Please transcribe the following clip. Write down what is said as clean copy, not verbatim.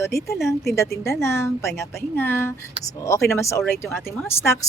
Dito lang, tinda-tinda lang, pahinga-pahinga. So, okay naman sa alright yung ating mga stocks.